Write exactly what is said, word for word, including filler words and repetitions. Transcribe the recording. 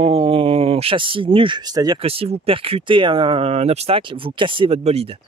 Châssis nu, c'est-à-dire que si vous percutez un, un obstacle, vous cassez votre bolide.